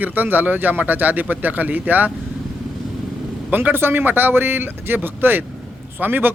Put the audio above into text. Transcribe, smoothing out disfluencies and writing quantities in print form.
कीर्तन झालं ज्या मठाच्या आधिपत्याखाली, त्या बंकटस्वामी मठावरील जे भक्त आहेत, स्वामी भक्त.